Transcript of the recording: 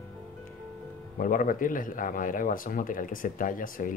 Vuelvo a repetirles, la madera de balsa es un material que se talla, se